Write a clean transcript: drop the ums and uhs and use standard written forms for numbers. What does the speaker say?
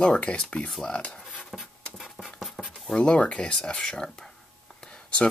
Lowercase b flat, or lowercase f sharp. So